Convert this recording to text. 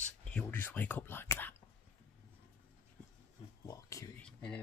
He will just wake up like that. What a cutie.